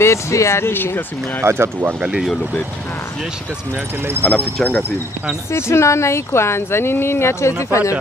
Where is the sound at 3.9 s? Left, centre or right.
Right.